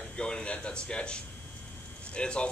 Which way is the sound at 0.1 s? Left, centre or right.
Centre.